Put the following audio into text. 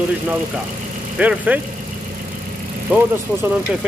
Original do carro. Perfeito? Todas funcionando perfeito.